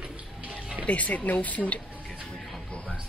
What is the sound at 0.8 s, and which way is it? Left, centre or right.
Speech, left.